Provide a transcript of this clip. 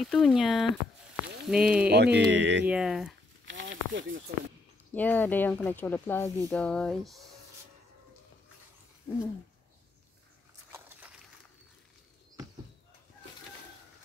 Itunya. Nih, ini ya. Ya, ada yang kena colet lagi, guys.